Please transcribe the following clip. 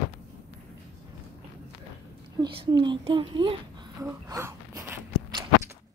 There's some night down here.